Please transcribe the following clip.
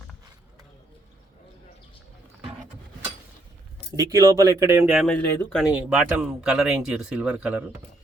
Dicky లోపల ఎక్కడ ఏం డ్యామేజ్ లేదు, కానీ బాటమ్ కలర్ వేయించారు, సిల్వర్ కలర్.